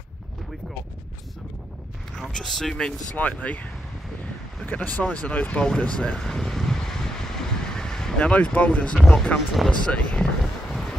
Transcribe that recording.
We've got some, I'll just zoom in slightly. Look at the size of those boulders there. Now those boulders have not come from the sea.